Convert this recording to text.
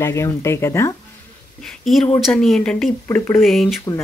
ఇలాగే ఉంటాయి కదా. ఈ రోడ్స్ అన్నీ ఏంటంటే ఇప్పుడిప్పుడు వేయించుకున్నారు.